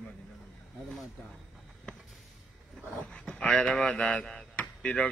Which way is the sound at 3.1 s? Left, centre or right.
Centre.